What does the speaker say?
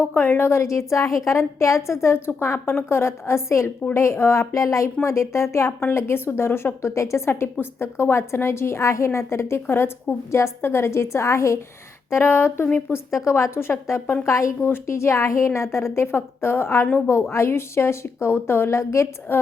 कळणं गरजेचं आहे, कारण त्याच जर चुका आपण करत असेल पुढे आपल्या लाईफमध्ये तर ते आपण लगेच सुधारू शकतो. त्याच्यासाठी पुस्तकं वाचणं जी आहे ना, तर ते खरंच खूप जास्त गरजेचं आहे. तर तुम्ही पुस्तकं वाचू शकता, पण काही गोष्टी जे आहे ना, तर ते फक्त अनुभव आयुष्य शिकवतं लगेच.